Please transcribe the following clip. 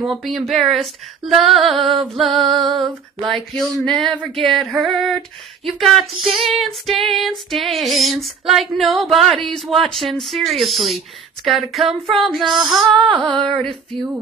Won't be embarrassed. Love, love, like you'll never get hurt. You've got to dance, dance, dance, like nobody's watching. Seriously, it's got to come from the heart if you